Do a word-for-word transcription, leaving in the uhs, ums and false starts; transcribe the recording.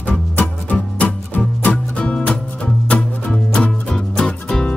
(no speech)